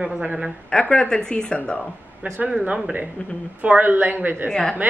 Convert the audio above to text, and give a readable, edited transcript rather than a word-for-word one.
Vamos a ganar. Acuérdate el season, though. Me suena el nombre. Four languages. Yeah.